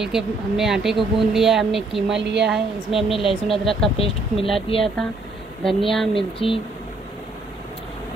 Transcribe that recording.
के हमने आटे को गूंद लिया है, हमने कीमा लिया है, इसमें हमने लहसुन अदरक का पेस्ट मिला दिया था, धनिया मिर्ची।